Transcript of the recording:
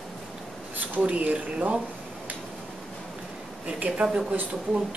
Scurirlo, perché proprio questo punto.